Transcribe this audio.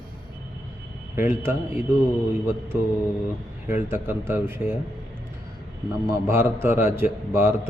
ಹೇಳ್ತಾ, ಇದು ಇವತ್ತು ಹೇಳ್ತಕ್ಕಂಥ ವಿಷಯ. ನಮ್ಮ ಭಾರತ ರಾಜ್ಯ, ಭಾರತ.